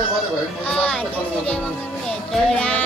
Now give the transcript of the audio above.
सूर्यमङ्गल।